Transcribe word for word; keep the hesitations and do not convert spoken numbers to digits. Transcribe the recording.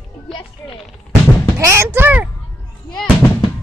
Yesterday. Panther? Yeah.